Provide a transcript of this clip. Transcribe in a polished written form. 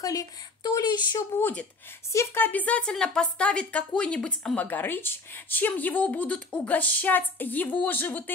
То ли еще будет. Севка обязательно поставит какой-нибудь магарыч, чем его будут угощать его же вот.